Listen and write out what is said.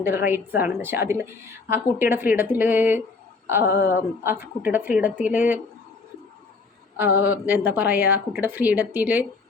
Rights ആണ്. പക്ഷെ അതിൽ ആ കുട്ടിയുടെ ഫ്രീഡത്തിൽ, എന്താ പറയുക, ആ കുട്ടിയുടെ ഫ്രീഡത്തിൽ.